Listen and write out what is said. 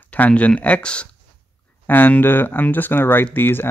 tangent x, and I'm just going to write these